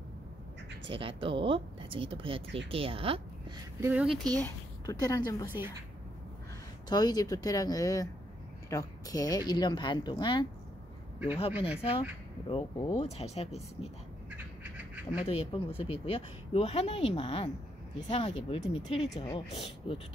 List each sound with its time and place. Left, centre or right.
0.8 s a woman's voice: right
3.8 s speech: centre
4.4 s speech: centre
6.9 s speech: centre
11.8 s speech: left
15.2 s speech: left